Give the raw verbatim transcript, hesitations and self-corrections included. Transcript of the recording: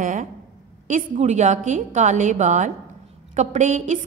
है। इस गुड़िया के काले बाल, कपड़े इस।